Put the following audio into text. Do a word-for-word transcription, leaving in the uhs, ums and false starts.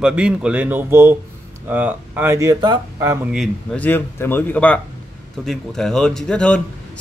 Và pin của Lenovo uh, IdeaTab A một nghìn nói riêng. Thế mới vị các bạn. Thông tin cụ thể hơn, chi tiết hơn.